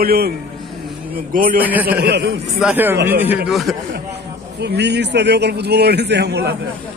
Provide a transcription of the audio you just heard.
Gol o'ynasa bo'ladi. Stadion mini futbol. Bu mini stadion qilib futbol o'ynasa ham bo'ladi.